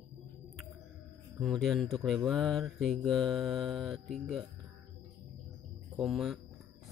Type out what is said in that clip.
Kemudian untuk lebar 33,